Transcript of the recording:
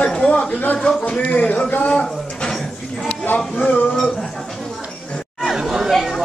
Aqgeu gar jawr khawf ni heugar lafbuiq-eu.